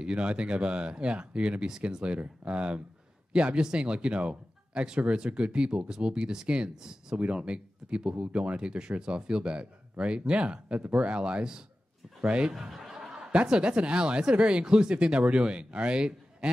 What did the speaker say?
You know, I think of you're gonna be skins later. Yeah, I'm just saying, like, you know, extroverts are good people because we'll be the skins, so we don't make the people who don't want to take their shirts off feel bad, right? Yeah. We're allies, right? That's an ally. That's a very inclusive thing that we're doing, all right?